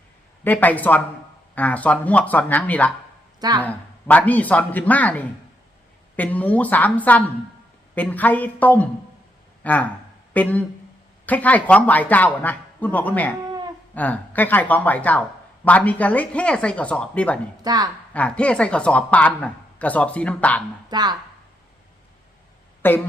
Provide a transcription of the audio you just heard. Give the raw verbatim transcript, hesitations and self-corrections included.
ได้ไปซอนอ่าซอนฮวกซอนหยังนี่ละ จ้า อ่าบาดนี้ซอนขึ้นมานี่ เป็นหมูสามสั้น เป็นไข่ต้ม อ่า เป็นคล้ายๆของไหวเจ้าอะนะคุณพ่อคุณแม่อ่าคล้ายๆของไหวเจ้า บาดนี้ก็เลยเทใส่กระสอบดิบาดนี้ จ้า อ่า เทใส่กระสอบปานน่ะ กระสอบสีน้ำตาลน่ะ จ้า เต็ม